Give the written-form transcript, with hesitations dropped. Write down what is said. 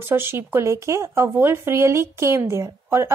और शीप को लेके। A wolf really came there, और।